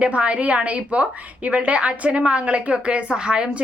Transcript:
ഭാര്യയാണ് ഇപ്പോൾ ഇവളുടെ അച്ഛനും ആങ്ങളയ്ക്കും ഒക്കെ സഹായം.